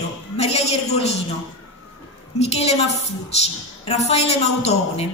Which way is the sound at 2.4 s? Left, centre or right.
Centre.